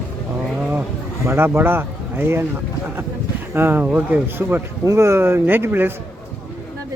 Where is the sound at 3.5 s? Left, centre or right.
Right.